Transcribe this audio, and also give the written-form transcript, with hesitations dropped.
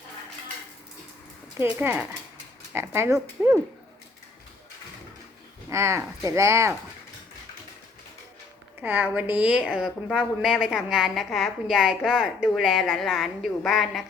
โอเคค่ะ ไปลูก อ้าวเสร็จแล้ว ค่ะวันนี้คุณพ่อคุณแม่ไปทำงานนะคะ คุณยายก็ดูแลหลานๆอยู่บ้านนะคะ